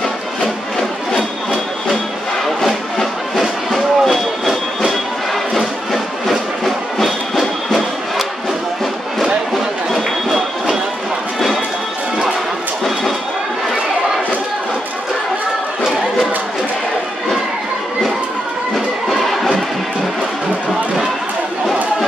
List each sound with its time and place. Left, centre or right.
2.6 s music: centre
6.2 s music: centre
9.9 s a sound: centre